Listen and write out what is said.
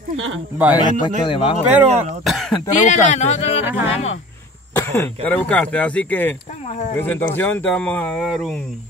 Vaya. Puesto debajo. Pero te rebuscaste. Nosotros lo recogemos. Te rebuscaste, así que presentación te vamos a dar un...